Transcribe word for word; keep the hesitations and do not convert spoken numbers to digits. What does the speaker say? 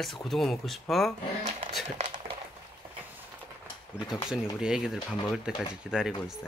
고등어 먹고 싶어? 우리 덕순이 우리 애기들 밥 먹을 때까지 기다리고 있어요.